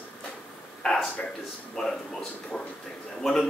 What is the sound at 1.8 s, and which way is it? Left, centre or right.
Speech, centre.